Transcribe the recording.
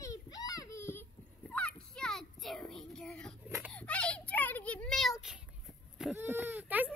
Betty, what you doing, girl? I ain't trying to get milk. That's